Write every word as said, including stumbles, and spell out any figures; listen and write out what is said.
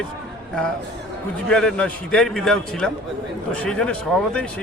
কুচবিহারের নয়, সিতাইয়ের বিধায়ক ছিলাম, তো সেই জন্য স্বভাবতই সেই।